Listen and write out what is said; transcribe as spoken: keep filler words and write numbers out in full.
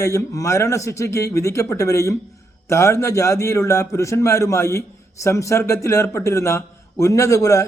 മരണശിക്ഷയ്ക്ക് വിധിക്കപ്പെട്ടവരെയും താഴ്ന്ന ജാതിയിലുള്ള പുരുഷന്മാരുമായി സംസർഗത്തിലേർപ്പെട്ടിരുന്ന ഉന്നതകുല.